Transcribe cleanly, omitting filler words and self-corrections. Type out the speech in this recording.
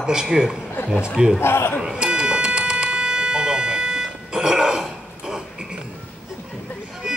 That's good. That's good. Hold on a minute.